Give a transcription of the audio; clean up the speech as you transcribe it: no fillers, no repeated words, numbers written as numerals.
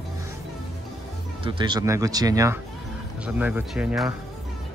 Tutaj żadnego cienia, żadnego cienia.